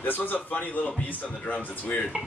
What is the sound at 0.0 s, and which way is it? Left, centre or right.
Speech, left.